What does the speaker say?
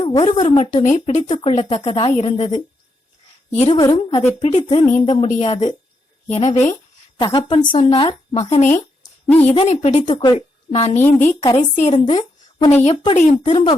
ஒருவர் மட்டுமே பிடித்துக் கொள்ளத்தக்கதாய் இருந்தது. இருவரும் அதை பிடித்து நீந்த முடியாது. எனவே தகப்பன் சொன்னார், மகனே, நீ இதனை பிடித்துக்கொள், நான் நீந்தி கரை சேர்ந்து உன்னை எப்படியும் திரும்ப